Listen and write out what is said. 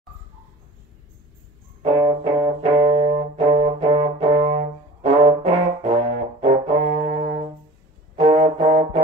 (no speech)